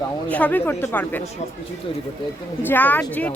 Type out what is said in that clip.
সবই করতে পারবেন। সব কিছু তৈরি করতে একদম। যার যে।